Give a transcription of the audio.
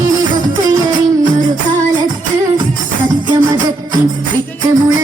കൊക്കയെറിഞ്ഞൊരു കാലത്ത് സത്യമതത്തിൻ വിത്ത് മുള.